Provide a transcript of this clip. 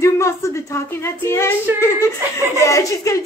Do most of the talking at the end. Yeah, she's gonna.